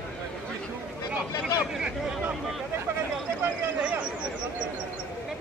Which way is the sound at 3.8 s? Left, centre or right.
Right.